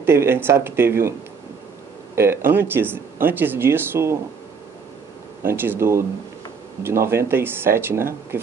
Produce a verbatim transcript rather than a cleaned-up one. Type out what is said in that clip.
Teve, a gente sabe que teve, é, antes, antes disso, antes do, de noventa e sete, né? Que